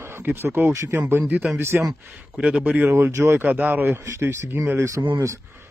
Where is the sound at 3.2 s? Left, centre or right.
Right.